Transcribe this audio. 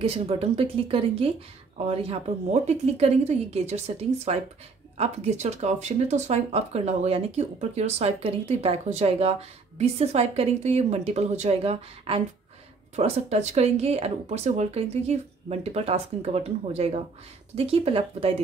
Button पर click करेंगे और यहाँ पर मोड पे क्लिक करेंगे तो ये gesture setting swipe up gesture का ऑप्शन है, तो स्वाइप अप करना होगा, यानी कि ऊपर की ओर स्वाइप करेंगे तो ये बैक हो जाएगा, बीच से स्वाइप करेंगे तो ये मल्टीपल हो जाएगा एंड थोड़ा सा टच करेंगे और ऊपर से होल्ड करेंगे तो ये मल्टीपल टास्किंग का बटन हो जाएगा। तो देखिए पहले आपको बताई।